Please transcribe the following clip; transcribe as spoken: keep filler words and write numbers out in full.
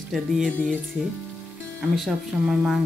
দিয়ে দিয়েছি। আমি সব সময় মাংস।